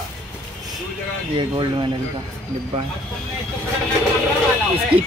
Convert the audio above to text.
ये gold medal का डिब्बा है। इसकी।